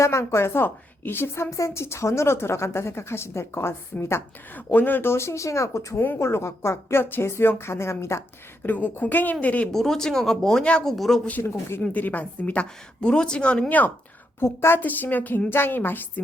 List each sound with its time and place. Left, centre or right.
0.0 s a woman's voice: left
1.5 s a woman's voice: left
4.5 s a woman's voice: left
8.6 s a woman's voice: left
9.7 s speech: centre
10.8 s speech: centre
11.4 s a woman's voice: left
14.3 s a woman's voice: left
14.8 s a woman's voice: left